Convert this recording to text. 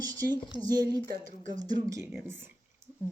Jelit, a druga w drugiej, więc.